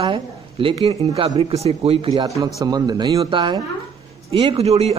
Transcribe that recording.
है, लेकिन इनका वृक्क से कोई क्रियात्मक संबंध नहीं होता है। एक जोड़ी।